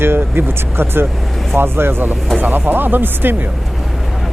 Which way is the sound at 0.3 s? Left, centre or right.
Right.